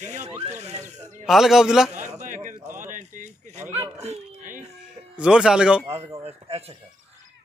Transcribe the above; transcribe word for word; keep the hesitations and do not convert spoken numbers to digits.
हाथ लगाओ अब्दुल्ला, जोर से हाथ लगाओ। ऐसे।